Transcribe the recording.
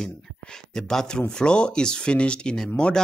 The bathroom floor is finished in a modern